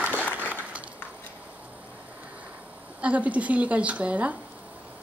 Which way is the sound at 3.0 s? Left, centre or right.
Right.